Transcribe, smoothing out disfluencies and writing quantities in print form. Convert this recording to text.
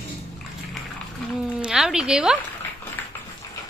આવડી ગઈ હો.